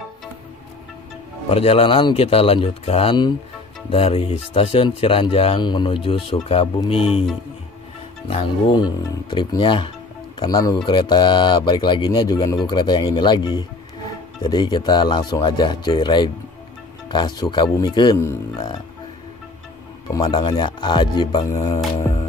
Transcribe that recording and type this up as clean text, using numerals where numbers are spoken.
Perjalanan kita lanjutkan dari stasiun Ciranjang menuju Sukabumi. Nanggung tripnya karena nunggu kereta balik laginya juga nunggu kereta yang ini lagi. Jadi kita langsung aja joyride ke Sukabumi kan. Nah, pemandangannya ajib banget.